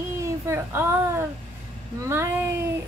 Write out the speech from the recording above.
For all of my